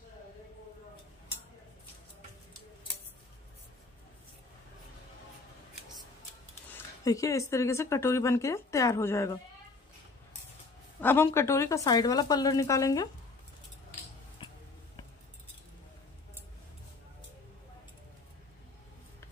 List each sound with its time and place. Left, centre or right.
7.1 s speech: centre
11.0 s speech: centre
14.4 s a sound: centre